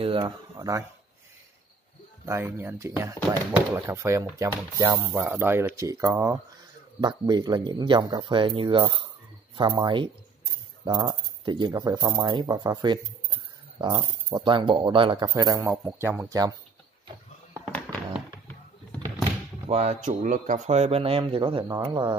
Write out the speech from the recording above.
Như ở đây, đây nha anh chị nha, toàn bộ là cà phê 100%. Và ở đây là chỉ có đặc biệt là những dòng cà phê như pha máy đó, thị trường cà phê pha máy và pha phin đó, và toàn bộ ở đây là cà phê rang mộc 100%. Đó. Và chủ lực cà phê bên em thì có thể nói là.